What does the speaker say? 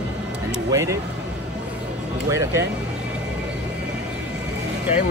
And you wait it. You wait again. Okay.